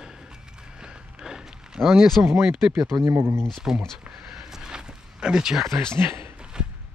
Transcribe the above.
A nie są w moim typie, to nie mogą mi nic pomóc. A wiecie, jak to jest, nie?